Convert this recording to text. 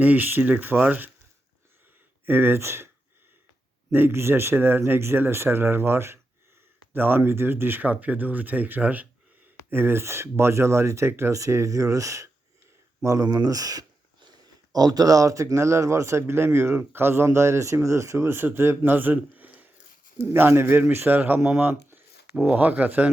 Ne işçilik var. Evet. Ne güzel şeyler, ne güzel eserler var. Devam ediyoruz dış kapıya doğru tekrar. Evet, bacaları tekrar seyrediyoruz. Malumunuz. Altta da artık neler varsa bilemiyorum. Kazan dairesi mi de su ısıtıp nasıl yani vermişler hamama. Bu hakikaten.